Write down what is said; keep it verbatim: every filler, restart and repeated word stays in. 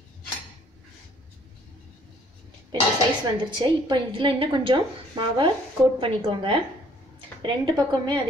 இப்போ இந்த சைஸ் வந்துருச்சு. இப்போ இதில் இன்னும் கொஞ்சம் மாவை கோட் பண்ணிக்கோங்க. ரெண்டு பக்கமே.